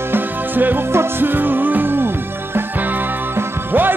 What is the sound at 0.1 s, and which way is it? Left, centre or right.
Music, right.